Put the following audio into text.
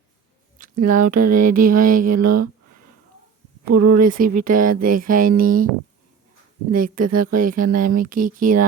লাউটা রেডি হয়ে গেল। পুরো রেসিপিটা দেখাইনি, দেখতে থাকো এখানে আমি কি কি।